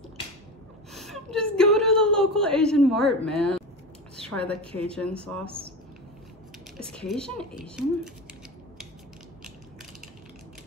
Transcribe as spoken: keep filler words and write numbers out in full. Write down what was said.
Just go to the local Asian mart, man. Let's try the Cajun sauce. Is Cajun Asian?